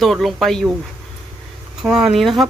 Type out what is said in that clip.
โดดลงไปอยู่ ข้างล่างนี้นะครับ